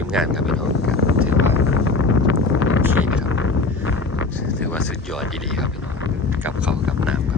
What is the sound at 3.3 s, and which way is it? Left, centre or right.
Vehicle, left.